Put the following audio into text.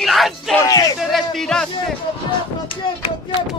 ¿Por qué te retiraste? Tiempo, tiempo, tiempo.